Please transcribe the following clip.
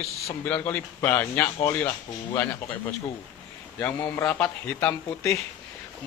9 koli, banyak koli lah, banyak pokoknya bosku. Yang mau merapat hitam putih.